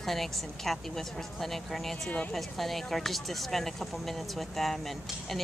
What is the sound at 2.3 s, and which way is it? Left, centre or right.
Speech, centre.